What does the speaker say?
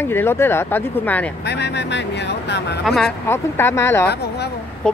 อยู่ในรถด้วยเหรอตอนที่คุณมาเนี่ย ไม่เมียเขาตามมา เอามาอ๋อเพิ่งตามมาเหรอ ครับผมครับผม ผม